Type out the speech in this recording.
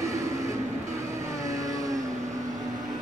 (no speech)